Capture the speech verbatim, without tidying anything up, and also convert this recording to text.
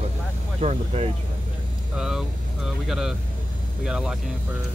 Turn the page. Uh, uh, we gotta we gotta lock in for.